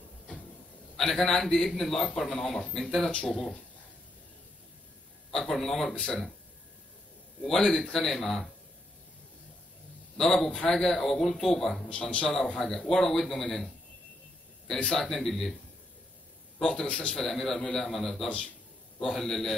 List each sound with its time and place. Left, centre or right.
0.9 s speech: centre
5.3 s speech: centre
7.4 s speech: centre
10.1 s speech: centre
11.9 s a man's voice: left
12.5 s speech: centre
14.9 s speech: centre
16.5 s a man's voice: centre
16.8 s a man's voice: left
17.2 s speech: centre